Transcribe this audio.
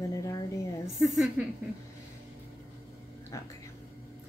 Than it already is. Okay.